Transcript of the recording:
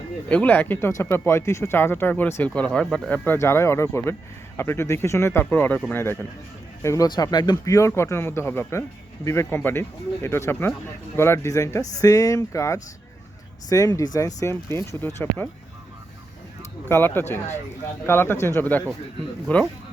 এগুলো এক একটা হচ্ছে আপনার 3500 4000 টাকা করে সেল করা হয়, বাট আপনারা যারাই অর্ডার করবেন আপনি একটু দেখে শুনে তারপর অর্ডার করবেন। এই দেখেন, এগুলো হচ্ছে আপনার একদম পিওর কটনের মধ্যে হবে আপনার বিবেক কোম্পানির। এটা হচ্ছে আপনার গলার ডিজাইনটা, সেম কাজ, same design, same print, শুধু হচ্ছে আপনার কালারটা চেঞ্জ হবে। দেখো ঘুরাও।